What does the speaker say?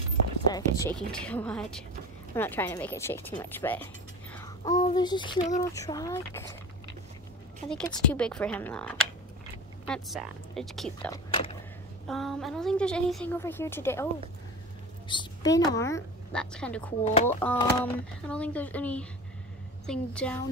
Sorry if it's shaking too much. I'm not trying to make it shake too much, but oh, there's this cute little truck. I think it's too big for him though. That's sad. It's cute though. I don't think there's anything over here today. Oh, spin art. That's kind of cool. I don't think there's anything down.